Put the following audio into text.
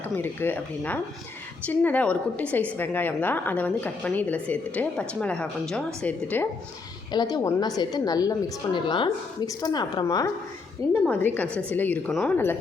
இருக்குது அப்படின்னா சின்னதாக ஒரு குட்டி சைஸ் வெங்காயம் தான், அதை வந்து கட் பண்ணி இதில் சேர்த்துட்டு பச்சை மிளகாய் கொஞ்சம் சேர்த்துட்டு எல்லாத்தையும் ஒன்றா சேர்த்து நல்லா மிக்ஸ் பண்ணிடலாம். மிக்ஸ் பண்ண அப்புறமா இந்த மாதிரி கன்சிஸ்டன்சியில் இருக்கணும். நல்லா.